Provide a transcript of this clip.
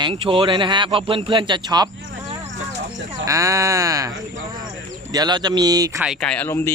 งโชว์เลยนะฮะ เพราะเพื่อนๆจะช็อป เดี๋ยวเราจะมีไข่ไก่อารมณ์ดี